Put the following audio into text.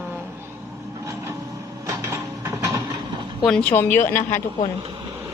คนชมเยอะนะคะทุกคน